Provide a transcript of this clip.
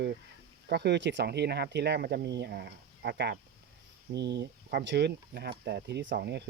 ก็คือฉีด2ทีนะครับ ทีแรกมันจะมี อากาศ มีความชื้นนะครับ แต่ทีที่2นี่คือ